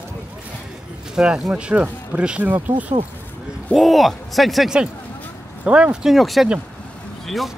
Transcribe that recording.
Так, ну что, пришли на тусу. О, Сань, Сань, Сань, давай мы в тенек сядем. В тенек?